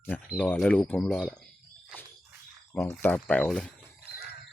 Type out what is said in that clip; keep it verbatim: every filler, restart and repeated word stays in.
เนี่ยรอแล้วลูกผมรอแล้ว มองตาแป๋วเลย